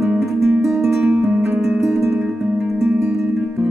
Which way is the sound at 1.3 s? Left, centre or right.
Right.